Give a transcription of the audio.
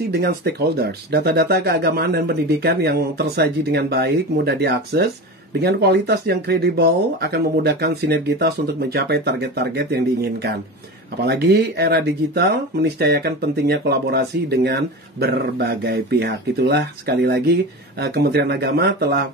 Dengan stakeholders. Data-data keagamaan dan pendidikan yang tersaji dengan baik, mudah diakses, dengan kualitas yang kredibel akan memudahkan sinergitas untuk mencapai target-target yang diinginkan. Apalagi era digital meniscayakan pentingnya kolaborasi dengan berbagai pihak. Itulah sekali lagi Kementerian Agama telah